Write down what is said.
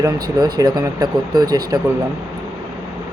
যেরকম ছিল সেরকম একটা করতেও চেষ্টা করলাম।